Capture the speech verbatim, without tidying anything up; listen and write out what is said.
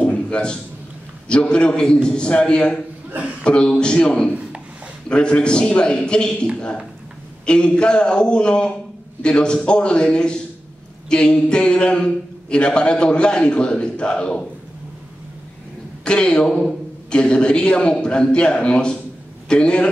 Públicas. Yo creo que es necesaria producción reflexiva y crítica en cada uno de los órdenes que integran el aparato orgánico del Estado. Creo que deberíamos plantearnos tener